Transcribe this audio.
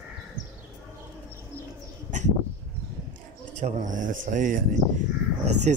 अच्छा बनाया है सही, यानी ऐसे।